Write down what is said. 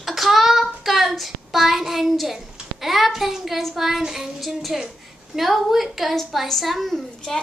A car goes by an engine. An airplane goes by an engine too. No, it goes by some jet.